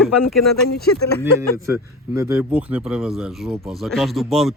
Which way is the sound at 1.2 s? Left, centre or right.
Centre.